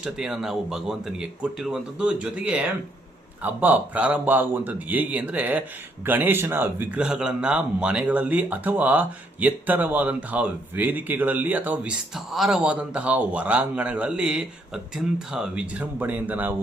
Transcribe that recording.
ಶ್ರೇಷ್ಠತೆಯನ್ನು ನಾವು ಭಗವಂತನಿಗೆ ಕೊಟ್ಟಿರುವಂಥದ್ದು. ಜೊತೆಗೆ ಹಬ್ಬ ಪ್ರಾರಂಭ ಆಗುವಂಥದ್ದು ಹೇಗೆ ಅಂದರೆ, ಗಣೇಶನ ವಿಗ್ರಹಗಳನ್ನು ಮನೆಗಳಲ್ಲಿ ಅಥವಾ ಎತ್ತರವಾದಂತಹ ವೇದಿಕೆಗಳಲ್ಲಿ ಅಥವಾ ವಿಸ್ತಾರವಾದಂತಹ ಹೊರಾಂಗಣಗಳಲ್ಲಿ ಅತ್ಯಂತ ವಿಜೃಂಭಣೆಯಿಂದ ನಾವು.